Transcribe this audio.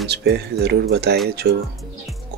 पे ज़रूर बताएं जो।